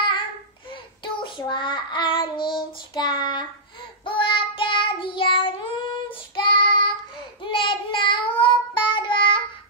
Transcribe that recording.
Tu šla Anička plakat Janička, hned na ho padla.